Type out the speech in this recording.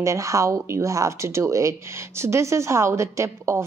Then how you have to do it. So this is how the tip of